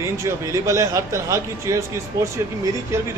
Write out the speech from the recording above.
Range available है हर तरह की चेयर्स की, स्पोर्ट्स चेयर की। मेरी चेयर भी।